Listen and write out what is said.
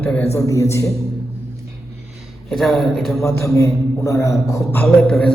একটা রেজাল্ট দিয়েছে। এটার মাধ্যমে ওনারা খুব ভালো একটা রেজাল্ট।